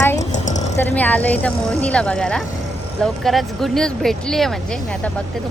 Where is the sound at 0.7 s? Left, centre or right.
Centre.